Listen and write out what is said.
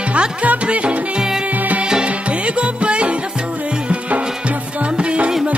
Ha ka bixin yidhi igu bayda furay naftan.